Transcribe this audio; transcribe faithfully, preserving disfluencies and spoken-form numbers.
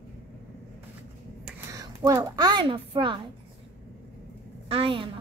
Well, I'm a frog. I am a